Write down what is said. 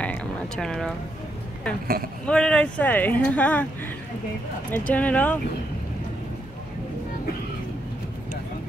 Alright, I'm gonna turn it off. What did I say? I turn it off?